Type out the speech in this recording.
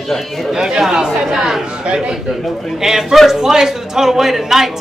Thank you so much. And first place with a total weight of 19.